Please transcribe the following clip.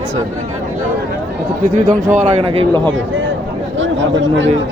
আচ্ছা, পৃথিবী ধ্বংস হওয়ার আগে নাকি এগুলো হবে। আমাদের নবী।